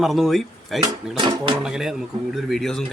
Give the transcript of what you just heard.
മറന്നുപോയി ഗൈസ്. നിങ്ങളുടെ സപ്പോർട്ട് ഉണ്ടെങ്കിലേ നമുക്ക് കൂടുതൽ വീഡിയോസും.